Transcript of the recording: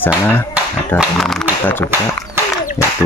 Sana ada teman kita juga, yaitu.